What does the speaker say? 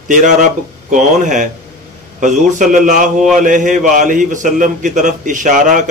तेरा रब कौन है? हजूर सल्लल्लाहु अलैहि वसल्लम की तरफ इशारा।